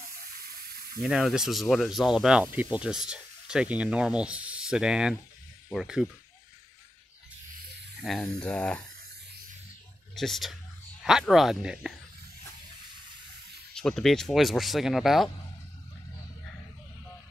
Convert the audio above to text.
You know, this was what it was all about. People just taking a normal sedan or a coupe and just hot rodding it. That's what the Beach Boys were singing about.